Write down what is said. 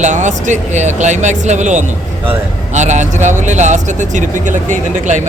Last climax level വന്നു. അതെ. ആ റാഞ്ചി റാവുവിലെ ലാസ്റ്റത്തെ ചിരിപ്പിക്കലൊക്കെ ഇതിന്റെ ക്ലൈമാക്സ്.